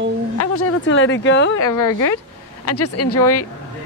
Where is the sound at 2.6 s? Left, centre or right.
Left.